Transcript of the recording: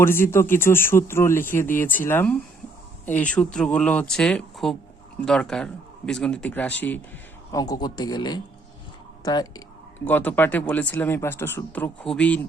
পরিচিত কিছু সূত্র লিখে দিয়েছিলাম। এই সূত্রগুলো হচ্ছে খুব দরকার বীজগণিতিক রাশি অঙ্ক করতে গেলে। তা গত পার্টে বলেছিলাম এই পাঁচটা সূত্র খুবই